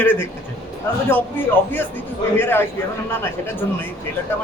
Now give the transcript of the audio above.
দেখতে চাই। আমি বলছি, অবভিয়াসলি তুই প্রিমিয়ারে আসবি। আমি বললাম, না না, সেটার জন্য নয়, ট্রেলারটা।